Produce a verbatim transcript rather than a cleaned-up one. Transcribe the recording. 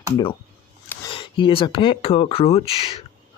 No. He is a pet cockroach.